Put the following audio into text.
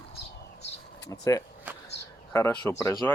Це хорошо прижать.